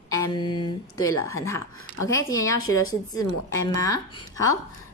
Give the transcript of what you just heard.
M。对了，很好。OK，今天要学的是字母 M 啊。好。